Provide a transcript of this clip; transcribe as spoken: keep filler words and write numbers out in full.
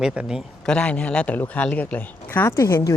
เมตรแบบนี้ก็ได้นะฮะแล้วแต่ลูกค้าเลือกเลยครับที่เห็นอยู่